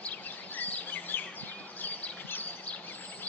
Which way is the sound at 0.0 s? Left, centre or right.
Left.